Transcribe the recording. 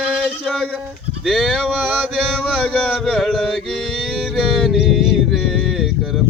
ದೇವ ದೇವಗ ಬೆಳಗೀರೆ ನೀರೇ.